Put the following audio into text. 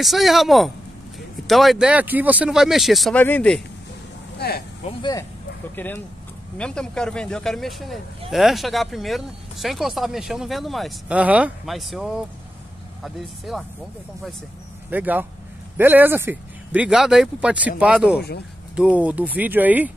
Isso aí, Ramon. Então a ideia aqui você não vai mexer, só vai vender. É, vamos ver. Tô querendo, mesmo tempo que eu quero vender, eu quero mexer nele. É? Se eu chegar primeiro, né? Se eu encostar mexer, eu não vendo mais. Aham. Mas se eu, sei lá, vamos ver como vai ser. Legal. Beleza, filho. Obrigado aí por participar do vídeo aí.